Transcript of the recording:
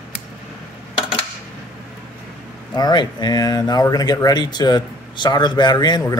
All right, and now we're gonna get ready to solder the battery in. We're gonna